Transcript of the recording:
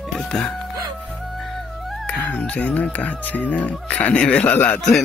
यता काम छैन, काज छैन, खाने बेला लाज छैन।